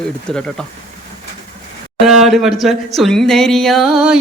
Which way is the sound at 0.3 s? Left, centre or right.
Centre.